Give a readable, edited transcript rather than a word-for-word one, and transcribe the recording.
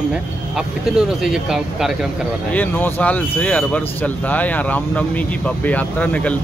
में आप कितने दिनों से ये कार्यक्रम करवा रहे हैं? ये 9 साल से हर वर्ष चलता है। यहाँ रामनवमी की भव्य यात्रा निकलती।